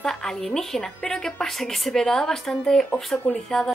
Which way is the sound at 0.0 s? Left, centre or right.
Centre.